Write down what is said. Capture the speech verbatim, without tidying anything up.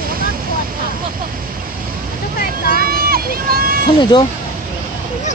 살려줘.